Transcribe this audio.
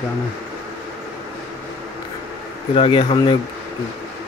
जाना है। फिर आगे हमने।